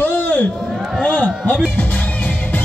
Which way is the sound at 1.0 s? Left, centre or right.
Left.